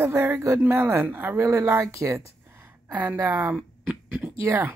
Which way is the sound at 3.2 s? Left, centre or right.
Right.